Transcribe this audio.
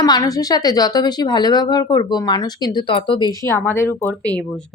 মানুষের সাথে যত বেশি ভালো ব্যবহার করব, মানুষ কিন্তু তত বেশি আমাদের উপর পেয়ে বসবে।